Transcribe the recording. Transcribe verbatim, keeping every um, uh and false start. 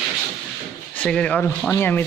यसै गरी अरू अन्य।